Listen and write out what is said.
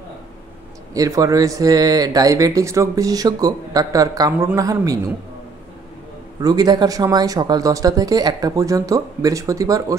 এরপর রয়েছে ডায়াবেটিক্স রোগ বিশেষজ্ঞ ডাক্তার কামরুন নাহার মিনু। রোগী দেখার সময় সকাল 10টা থেকে 1টা পর্যন্ত, বৃহস্পতিবার ও।